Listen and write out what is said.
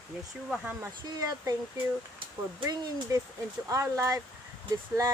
Yeshua HaMashiach, thank you for bringing this into our life, this land.